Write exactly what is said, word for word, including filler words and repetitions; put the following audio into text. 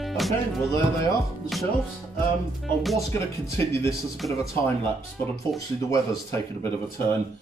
Okay, well there they are, the shelves. Um, I was gonna continue this as a bit of a time lapse, but unfortunately the weather's taken a bit of a turn.